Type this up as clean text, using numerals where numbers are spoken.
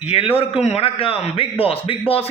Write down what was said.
எல்லோருக்கும் வணக்கம். Bigg Boss. Bigg Boss.